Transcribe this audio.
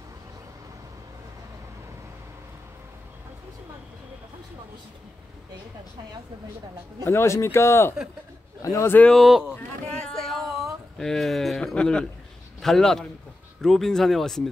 30만 주시니까 30만 오시네. 네, 일단 사회 약속 해달라고. 안녕하십니까? 안녕하세요. 안녕하세요. 예, 오늘 달랏 로빈산에 왔습니다.